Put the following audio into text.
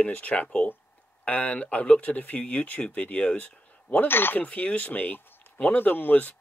Chapel, and I've looked at a few YouTube videos. One of them confused me. One of them was